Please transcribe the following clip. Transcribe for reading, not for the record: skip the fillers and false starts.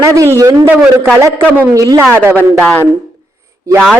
மனதில் எந்த ஒரு கலக்கமும் இல்லாதவன்தான். யார்.